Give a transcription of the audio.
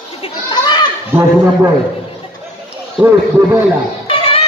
Jersey number 8, Rivera.